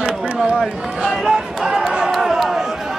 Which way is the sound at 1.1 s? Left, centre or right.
Centre.